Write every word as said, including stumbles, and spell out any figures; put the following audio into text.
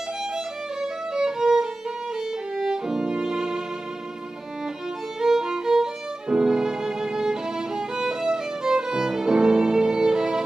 (no speech)